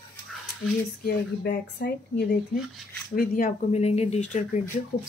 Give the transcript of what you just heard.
ये इसकी आएगी बैक साइड, ये देख लें। विद ये आपको मिलेंगे डिजिटल प्रिंटेड। खूब।